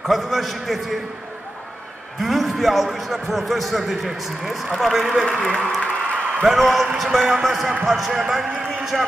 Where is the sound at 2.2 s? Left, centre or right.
Centre.